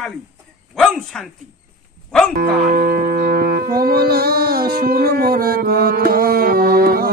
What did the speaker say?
কালী, ওম শান্তি, ওম কালী। কমলা শুন মোরে কথা।